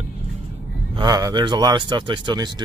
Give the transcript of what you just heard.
There's a lot of stuff they still need to do.